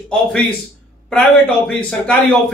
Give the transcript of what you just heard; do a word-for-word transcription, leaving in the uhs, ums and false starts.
Office, private office, सरकारी office.